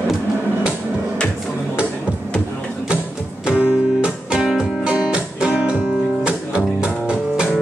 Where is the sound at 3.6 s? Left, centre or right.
Right.